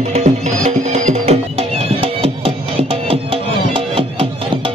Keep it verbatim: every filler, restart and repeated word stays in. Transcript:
(no speech)